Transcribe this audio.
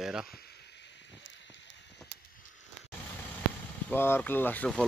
تبارك الله. شوفوا.